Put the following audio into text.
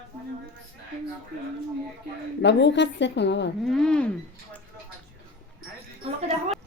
বাবু খাচ্ছে এখন আবার। আমাকে দেখো।